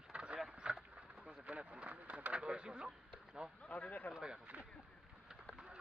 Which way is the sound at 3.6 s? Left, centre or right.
Left.